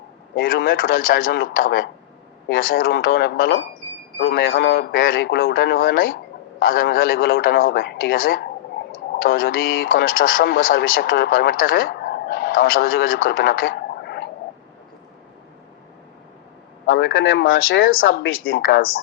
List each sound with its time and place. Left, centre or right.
0.3 s speech: left
13.2 s a sound: left
16.8 s a man's voice: left